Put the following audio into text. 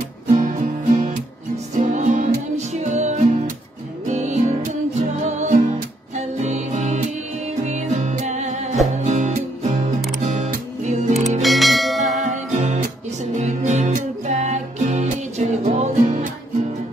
I'm strong, I'm sure, I'm in control. A lady with a plan. Believing life is a neat little package I hold in my